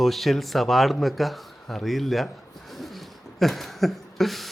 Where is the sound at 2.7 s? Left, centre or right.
Centre.